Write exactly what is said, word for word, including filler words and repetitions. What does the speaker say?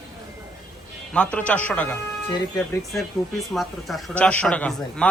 মাত্র চারশো টাকা। চেরি ফেব্রিক্সের টু পিস মাত্র চারশো টাকা। চারশো টাকা। ডিজাইন।